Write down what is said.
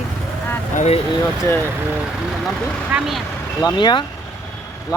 আর এই হচ্ছে নাম কি? লামিয়া। লামিয়া।